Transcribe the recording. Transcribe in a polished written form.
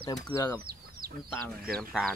เติมเกลือกับน้ำตาลหน่อย เกลือน้ำตาล